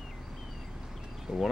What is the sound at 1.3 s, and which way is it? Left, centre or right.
Speech, right.